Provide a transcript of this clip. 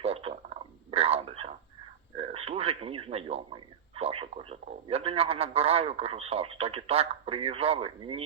Четверта бригада ця. Служить мій знайомий Саша Козаков. Я до нього набираю, кажу: "Саш, так і так, приїжджали?" Ні.